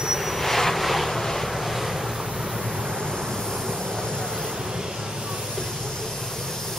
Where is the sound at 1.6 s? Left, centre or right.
Centre.